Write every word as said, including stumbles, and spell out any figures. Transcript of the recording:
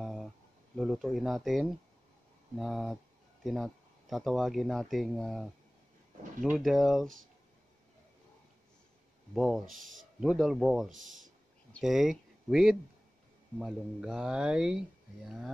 Lulutuin natin na tinatawagin nating uh, noodles balls. Noodle balls. Okay? With malunggay. Ayan.